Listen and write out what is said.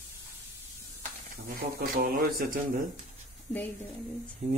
അപ്പൊ കൊക്കക്കോള ഒഴിച്ചിട്ടുണ്ട്. ഇനി.